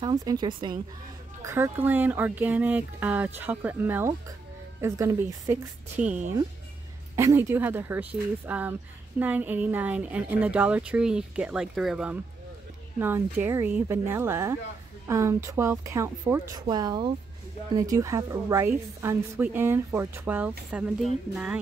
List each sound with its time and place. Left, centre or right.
0.0 s a woman's voice: centre